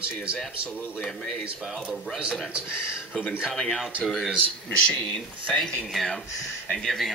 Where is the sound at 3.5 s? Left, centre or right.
Centre.